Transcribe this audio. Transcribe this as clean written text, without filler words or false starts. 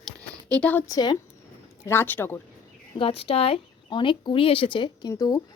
এটা হচ্ছে রাজটগর। গাছটায় অনেক কুড়ি এসেছে, কিন্তু